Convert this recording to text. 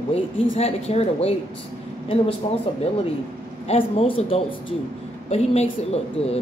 Weight. He's had to carry the weight and the responsibility, as most adults do. But he makes it look good.